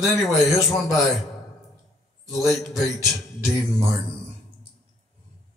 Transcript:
Anyway, here's one by the late, great Dean Martin.